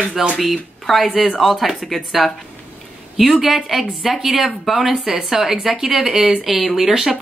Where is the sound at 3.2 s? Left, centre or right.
Centre.